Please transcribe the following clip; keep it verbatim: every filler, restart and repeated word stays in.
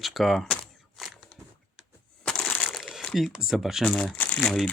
I zobaczymy, moi.